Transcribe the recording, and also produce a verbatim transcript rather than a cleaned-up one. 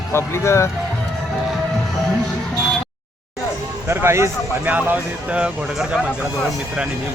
Public. तर काही आम्ही आलो आहोत इथं घोडकरच्या मंदिराजवळ, मित्रांनी मी.